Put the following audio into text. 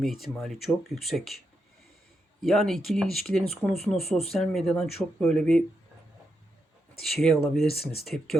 İhtimali çok yüksek. Yani ikili ilişkileriniz konusunda sosyal medyadan çok böyle bir şey alabilirsiniz, tepki.